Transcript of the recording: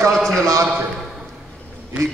Kalcida la arkay.